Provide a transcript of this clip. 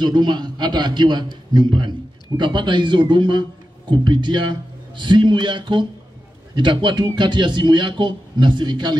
Huduma hata akiwa nyumbani. Utapata hizo huduma kupitia simu yako, itakuwa tu kati ya simu yako na serikali.